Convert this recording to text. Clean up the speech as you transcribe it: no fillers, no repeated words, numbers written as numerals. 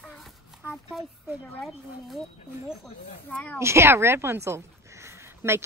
I tasted a red one and it was sour. Yeah, red ones will make